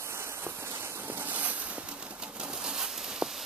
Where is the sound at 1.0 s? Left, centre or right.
Right.